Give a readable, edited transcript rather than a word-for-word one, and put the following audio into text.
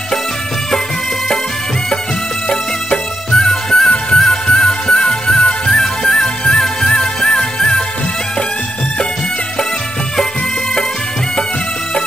(no speech)